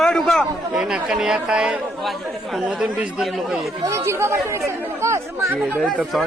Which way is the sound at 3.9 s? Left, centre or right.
Right.